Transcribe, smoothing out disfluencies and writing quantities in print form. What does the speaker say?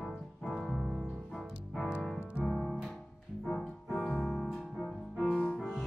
(no speech)